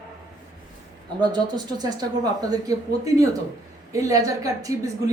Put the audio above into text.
আমরা যথেষ্ট চেষ্টা করব আপনাদেরকে প্রতিনিয়ত এই লেজার কাট থ্রি পিসগুলি।